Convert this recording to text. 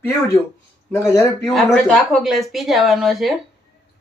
પીવજો, નકર જ્યારે પીવું નતું. આપણે તો આખો ગ્લાસ પી જવાનો છે.